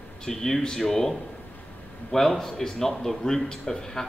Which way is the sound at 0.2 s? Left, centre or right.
Centre.